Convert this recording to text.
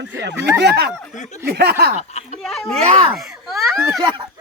เลีย เลีย เลีย เลีย